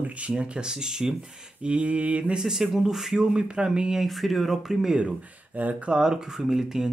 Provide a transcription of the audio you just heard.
Tinha que assistir. E nesse segundo filme, para mim, é inferior ao primeiro. É claro que o filme ele tem